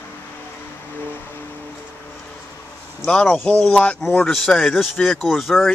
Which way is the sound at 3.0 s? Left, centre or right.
Centre.